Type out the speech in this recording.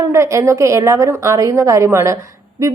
എന്നൊക്കെ എല്ലാവരും അറിയുന്ന കാര്യമാണ്.